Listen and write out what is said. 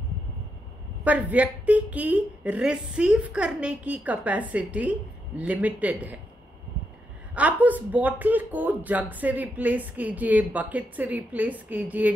पर व्यक्ति की रिसीव करने की कैपेसिटी लिमिटेड है। आप उस बॉटल को जग से रिप्लेस कीजिए, बकेट से रिप्लेस कीजिए,